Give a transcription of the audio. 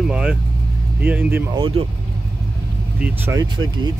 Mal hier in dem Auto. Die Zeit vergeht.